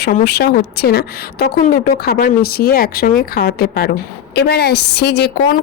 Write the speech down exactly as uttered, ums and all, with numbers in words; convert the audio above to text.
সমস্যা হচ্ছে না, তখন দুটো খাবার মিশিয়ে একসঙ্গে খাওয়াতে পারো। এবার আসছি যে কোন।